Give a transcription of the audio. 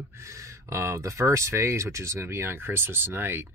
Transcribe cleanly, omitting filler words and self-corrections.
The first phase, which is going to be on Christmas night,